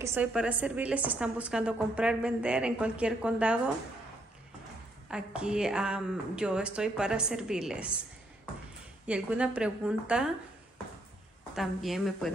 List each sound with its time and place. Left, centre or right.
0.0 s a woman's voice: centre
5.1 s a woman's voice: centre
9.0 s a woman's voice: centre
11.5 s a woman's voice: centre